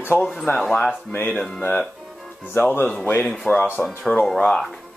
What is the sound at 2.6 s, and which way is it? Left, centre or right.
Speech, left.